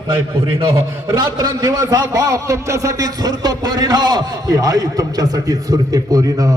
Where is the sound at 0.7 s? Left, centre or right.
Right.